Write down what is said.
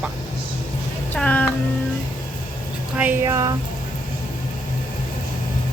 짠! 축하해요.